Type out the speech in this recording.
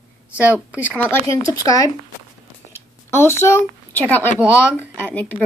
So please comment, like, and subscribe. Also, check out my blog at